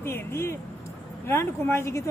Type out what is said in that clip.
नहीं रांड कुमार जी की तो।